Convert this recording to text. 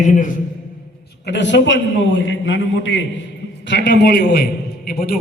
કદાચ સંબંધ ન હોય, કંઈક નાની મોટી ખાટા મોળી હોય, એ બધું.